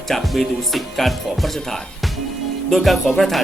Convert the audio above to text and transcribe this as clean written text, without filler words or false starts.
จากเมนู10การขอพระราชทาน โดยการขอพระราชทาน